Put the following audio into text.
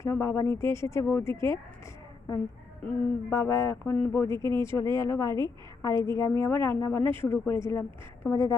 বাবা নিতে এসেছে বৌদিকে। বাবা এখন বৌদিকে নিয়ে চলে গেল বাড়ি। আর এদিকে আমি আবার রান্না বান্না শুরু করেছিলাম। তোমাদের।